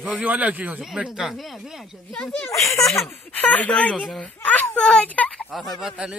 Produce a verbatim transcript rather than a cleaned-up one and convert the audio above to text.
Josinho, olha aqui, Josinho, como é que tá? Vem, vem, Josinho. Liga aí, Josinho. Ah, vai botar no